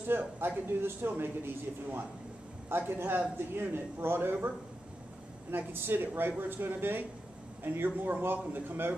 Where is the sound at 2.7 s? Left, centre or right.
Right.